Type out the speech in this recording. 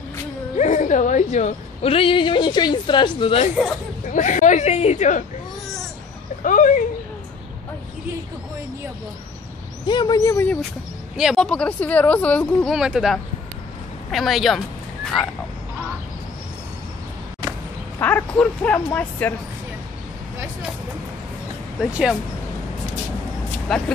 Давай, идем. Уже, видимо, ничего не страшно, да? Вообще ничего. Ой. Охереть, какое небо. Небо, небо, небушка. Небо покрасивее розовое с голубым, это да. И мы идем. Паркур прям мастер. Давай сюда сойдем. Зачем? Закрыто.